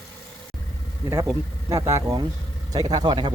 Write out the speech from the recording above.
นี่นะครับผมหน้าตาของใช้กระทะทอดนะครับ